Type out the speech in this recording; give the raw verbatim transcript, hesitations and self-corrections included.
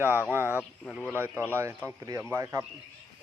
ยากมากครับ ไม่รู้อะไรต่ออะไรต้องเตรียมไว้ครับ